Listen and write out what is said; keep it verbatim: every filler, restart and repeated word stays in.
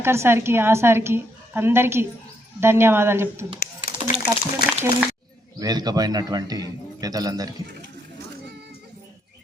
సార్కి, ఆ సార్కి, అందరికీ ధన్యవాదాలు చెప్తున్నాను. ఏమైనా తప్పులుంటే క్షమించండి. వేదిక పైనటువంటి పెద్దలందరికీ.